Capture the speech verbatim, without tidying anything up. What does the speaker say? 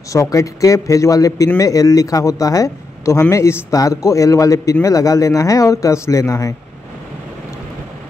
Socket के phase वाले pin में एल लिखा होता है, तो हमें इस तार को एल वाले पिन में लगा लेना है और कस लेना है।